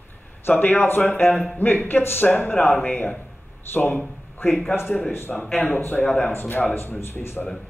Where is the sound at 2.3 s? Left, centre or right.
Left.